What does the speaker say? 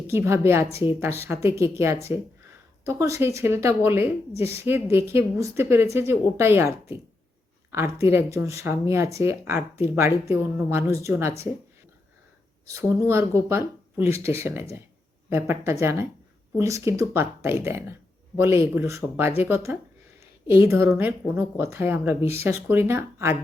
কিভাবে আছে, তার সাথে কে কে আছে। তখন সেই ছেলেটা বলে যে সে দেখে বুঝতে পেরেছে যে ওটাই আরতি, আরতির একজন স্বামী আছে, আরতির বাড়িতে অন্য মানুষজন আছে। সোনু আর গোপাল পুলিশ স্টেশনে যায়, ব্যাপারটা জানায়। পুলিশ কিন্তু পাত্তাই দেয় না, বলে এগুলো সব বাজে কথা, এই ধরনের কোনো কথায় আমরা বিশ্বাস করি না। আর।